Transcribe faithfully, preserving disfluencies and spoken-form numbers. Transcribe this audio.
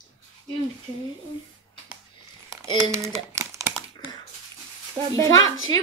You cheating. And you can't chew.